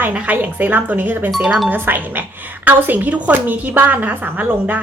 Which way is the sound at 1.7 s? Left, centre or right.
Right.